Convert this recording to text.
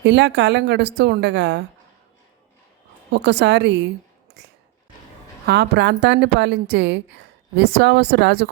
ఇలా కాలం గడుస్తూ ఉండగా ఒకసారి ఆ ప్రాంతాన్ని పాలించే విశ్వావసు రాజు.